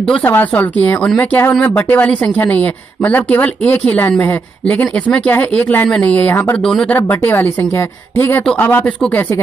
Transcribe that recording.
दो सवाल सॉल्व किए हैं, उनमें क्या है, उनमें बटे वाली संख्या नहीं है, मतलब केवल एक ही लाइन में है, लेकिन इसमें क्या है, एक लाइन में नहीं है, यहाँ पर दोनों तरफ बटे वाली संख्या है। ठीक है, तो अब आप इसको कैसे